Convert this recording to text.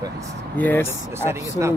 Yes, the setting is not.